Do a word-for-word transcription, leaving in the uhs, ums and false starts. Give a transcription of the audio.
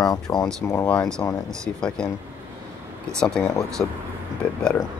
Drawing some more lines on it and see if I can get something that looks a bit better.